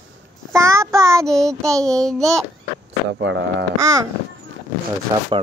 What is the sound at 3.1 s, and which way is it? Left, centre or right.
Speech, right.